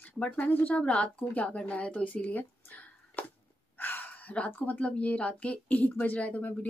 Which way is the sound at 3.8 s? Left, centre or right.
Left.